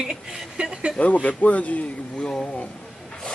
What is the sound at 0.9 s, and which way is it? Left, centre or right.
Speech, left.